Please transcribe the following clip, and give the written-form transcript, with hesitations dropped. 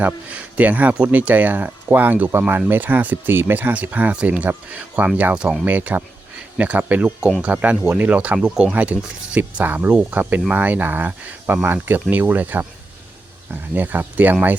ครับเตียง 5 ฟุตนี่จะกว้างอยู่ประมาณเมตร54เมตร55เซนครับความยาว 2 เมตรครับ เนี่ยครับเป็นลูกกรงครับด้านหัวนี่เราทำลูกกรงให้ถึง 13 ลูกครับเป็นไม้หนาประมาณเกือบนิ้วเลยครับ เนี่ยครับเตียงไม้